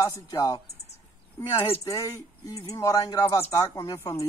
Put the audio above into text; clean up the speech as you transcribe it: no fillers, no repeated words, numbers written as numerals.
E tchau. Me arretei e vim morar em Gravatá com a minha família.